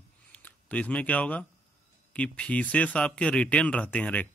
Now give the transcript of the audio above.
तो इसमें क्या होगा कि फीसेस आपके रिटेन रहते हैं।